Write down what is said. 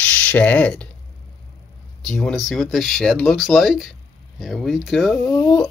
Shed. Do you want to see what the shed looks like? Here we go.